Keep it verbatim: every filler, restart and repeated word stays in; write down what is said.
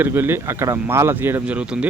వెళ్ళి అక్కడ మాల తీయడం జరుగుతుంది.